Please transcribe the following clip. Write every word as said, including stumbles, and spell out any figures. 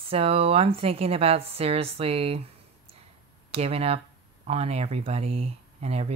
So I'm thinking about seriously giving up on everybody and every.